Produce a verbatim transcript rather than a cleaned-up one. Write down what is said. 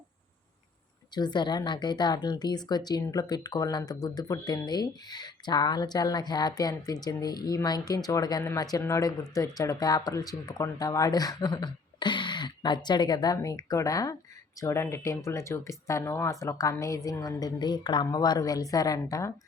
చూసారా, నాకైతే వాటిని తీసుకొచ్చి ఇంట్లో పెట్టుకోవాలంత బుద్ధి పుట్టింది. చాలా చాలా నాకు హ్యాపీ అనిపించింది. ఈ మంకీని చూడగానే మా చిన్నోడే గుర్తొచ్చాడు, పేపర్లు చింపుకుంటా వాడు. నచ్చాడు కదా మీకు కూడా. చూడండి, టెంపుల్ని చూపిస్తాను. అసలు ఒక అమేజింగ్ ఉండింది. ఇక్కడ అమ్మవారు వెలిసారంట.